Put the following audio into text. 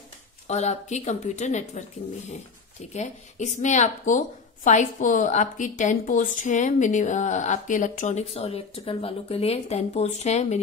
और आपकी computer networking में है। ठीक है, इसमें आपको 5 आपकी 10 पोस्ट हैं, आपके इलेक्ट्रॉनिक्स और इलेक्ट्रिकल वालों के लिए 10 पोस्ट हैं।